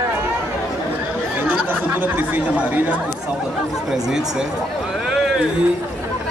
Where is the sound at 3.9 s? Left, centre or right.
Centre.